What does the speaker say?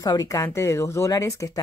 Fabricante de $2 que está